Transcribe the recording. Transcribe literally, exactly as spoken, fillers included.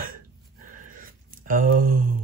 Oh.